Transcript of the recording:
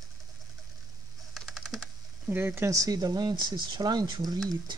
You can see the lens is trying to read.